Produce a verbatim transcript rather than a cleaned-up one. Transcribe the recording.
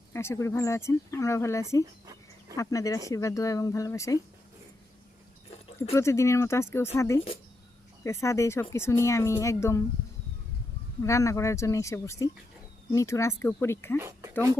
আশা করি ভালো আছেন, আমরা ভালো আছি আপনাদের আশীর্বাদ, দোয়া এবং ভালোবাসায়। তো প্রতিদিনের মতো আজকেও ছাদে, তো ছাদে সব কিছু নিয়ে আমি একদম রান্না করার জন্য এসে পড়ছি। নিথুর আজকেও পরীক্ষা, তো অঙ্ক।